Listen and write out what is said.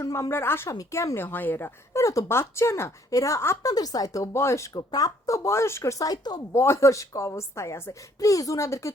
মামলার আসামি কেমনে হয় এরা? এরা তো বাচ্চা না, এরা আপনাদের চাইতেও বয়স্ক, প্রাপ্ত বয়স্ক চাইতেও বয়স্ক অবস্থায় আছে। প্লিজ ওনাদেরকে।